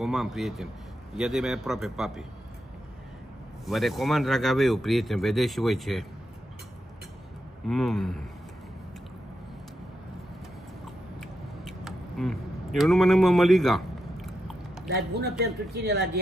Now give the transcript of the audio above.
Recomand, prieteni. Ia de mai aproape, papi. Vă recomand dragaveiul, prieteni, vedeți și voi ce e. Eu nu mănânc mămăliga. Dar e bună pentru tine la.